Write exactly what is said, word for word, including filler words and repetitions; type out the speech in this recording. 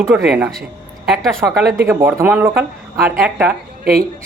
দুটো ট্রেন আসে, একটা সকালের দিকে বর্ধমান লোকাল আর একটা এই।